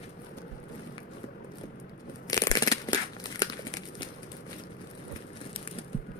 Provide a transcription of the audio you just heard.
(no speech)